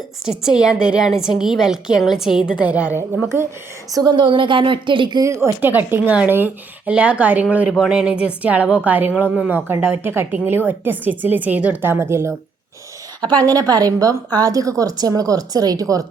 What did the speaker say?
Stitch ചെയ്യാൻ തരികയാണെന്ന് വെച്ചെങ്കിൽ ഈ വിലയ്ക്ക് ഞങ്ങൾ ചെയ്ത് തരാറ്. നമുക്ക് സുഖം തോന്നുന്നത് കാരണം ഒറ്റയടിക്ക് ഒറ്റ കട്ടിങ്ങാണ്, എല്ലാ കാര്യങ്ങളും ഒരുപോണെയാണ്. ജസ്റ്റ് അളവോ കാര്യങ്ങളോ ഒന്നും നോക്കണ്ട, ഒറ്റ കട്ടിങ്ങിൽ ഒറ്റ സ്റ്റിച്ചിൽ ചെയ്ത് കൊടുത്താൽ മതിയല്ലോ. അപ്പം അങ്ങനെ പറയുമ്പം ആദ്യമൊക്കെ കുറച്ച് നമ്മൾ കുറച്ച് റേറ്റ്.